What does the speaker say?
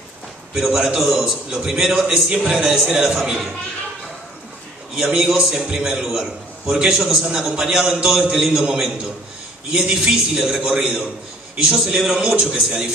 Pero para todos, lo primero es siempre agradecer a la familia y amigos en primer lugar, porque ellos nos han acompañado en todo este lindo momento. Y es difícil el recorrido, y yo celebro mucho que sea difícil.